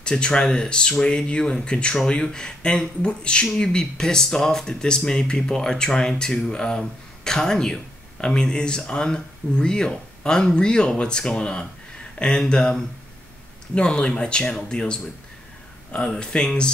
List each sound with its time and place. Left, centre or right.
0.0 s speech: centre